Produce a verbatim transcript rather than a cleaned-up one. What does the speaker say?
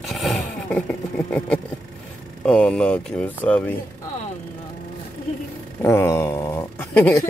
Oh no, Kemosabe. Oh no. Oh.